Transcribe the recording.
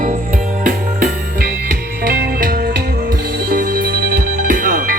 อ้าว